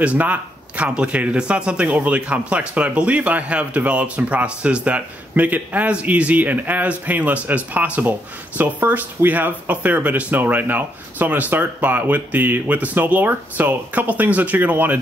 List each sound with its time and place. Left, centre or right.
0.0 s speech: right